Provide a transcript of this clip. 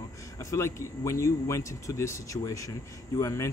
I feel like when you went into this situation, you were meant